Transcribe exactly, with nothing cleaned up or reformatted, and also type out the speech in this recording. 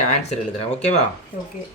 Answer எழுதுறேன், ஓகேவா? Okay.